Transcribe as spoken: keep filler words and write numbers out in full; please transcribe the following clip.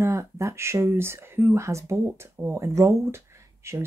That shows who has bought or enrolled, shows.